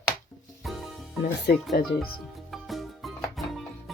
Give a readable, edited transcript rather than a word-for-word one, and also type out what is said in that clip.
અને શેકતા જઈશું.